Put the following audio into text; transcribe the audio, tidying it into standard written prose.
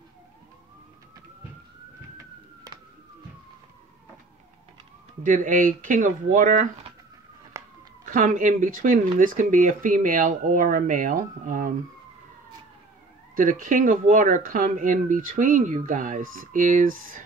Did a King of Water come in between? This can be a female or a male. Did a King of Water come in between you guys? Is